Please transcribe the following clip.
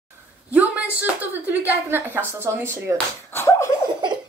Yo mensen, tof dat jullie kijken naar... Gast, dat is al niet serieus.